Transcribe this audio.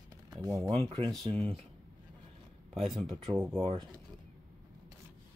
I want one Crimson Python Patrol Guard.